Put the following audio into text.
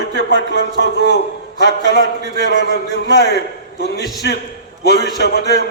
मोहिते पाटलांचा जो हा कलाटणी देणारा निर्णय आहे तो निश्चित भविष्यामध्ये.